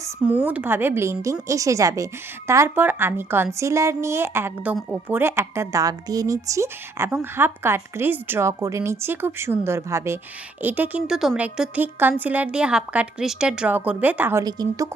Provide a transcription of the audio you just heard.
স্মুথভাবে blending এসে যাবে। তারপর আমি কনসিলার নিয়ে একদম ওপরে একটা দাগ দিয়ে নিচ্ছি এবং হাফ কাট ক্রিজ ড্র করে নিচ্ছি খুব সুন্দরভাবে। এটা কিন্তু তোমরা একটু থিক কনসিলার দিয়ে হাফ কাট ক্রিজটা ড্র করবে, তাহলে কিন্তু।